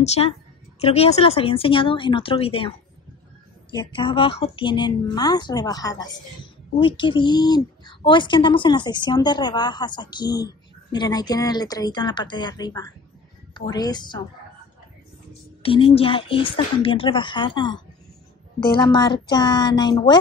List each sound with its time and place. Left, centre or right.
0.0 s speech: left
3.7 s speech: centre
15.6 s speech: centre